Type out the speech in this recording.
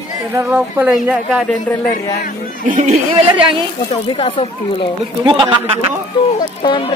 Kena lo pelenya ka denre lariangi. Iya, lariangi. Moto bika 10. Lettu mo, lettu mo. Tonre.